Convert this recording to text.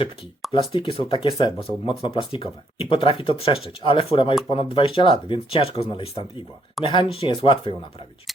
Szybki. Plastiki są takie se, bo są mocno plastikowe. I potrafi to trzeszczeć, ale fura ma już ponad 20 lat, więc ciężko znaleźć stan igła. Mechanicznie jest łatwo ją naprawić.